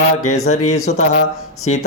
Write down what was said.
కేసరీసుతః.